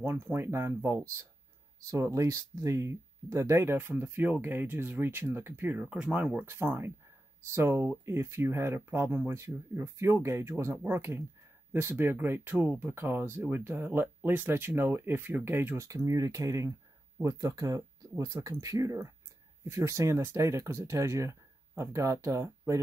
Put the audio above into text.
1.9 volts. So at least the data from the fuel gauge is reaching the computer. Of course, mine works fine. So if you had a problem with your fuel gauge wasn't working, this would be a great tool because it would at least let you know if your gauge was communicating with the computer. If you're seeing this data, because it tells you I've got rated